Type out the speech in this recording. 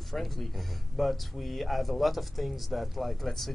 Differently, but we have a lot of things that, like, let's say